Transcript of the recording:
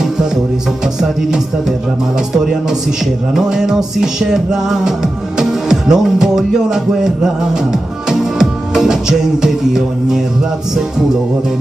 Dittatori sono passati di sta terra, ma la storia non si scerra, no e non si scerra. Non voglio la guerra, la gente di ogni razza e colore.